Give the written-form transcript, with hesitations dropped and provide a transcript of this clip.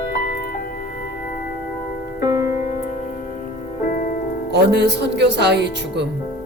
어느 선교사의 죽음.